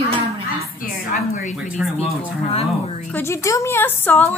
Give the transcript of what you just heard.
I'm scared. I'm worried for these people. Wait, turn it low, turn it low. I'm worried. Could you do me a solid?